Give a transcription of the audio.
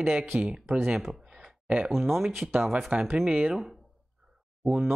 Ideia aqui, por exemplo, o nome Titã vai ficar em primeiro, o